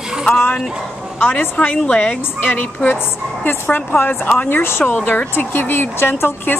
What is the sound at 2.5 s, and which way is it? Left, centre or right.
A woman's voice, left.